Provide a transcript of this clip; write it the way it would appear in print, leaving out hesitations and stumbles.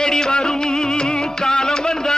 வரும் காலம் வந்த.